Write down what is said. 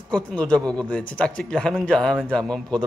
스커트 노져보고 도대체 짝짓기 하는지 안 하는지 한번 보도록.